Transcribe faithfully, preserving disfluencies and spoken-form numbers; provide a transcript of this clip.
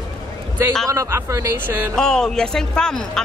Day one of Afro Nation. Oh yeah, same fam. I'm